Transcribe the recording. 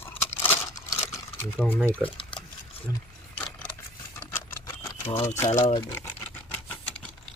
ఇంకా ఉన్నాయి ఇక్కడ. వావ్, చాలా పడ్డాయి.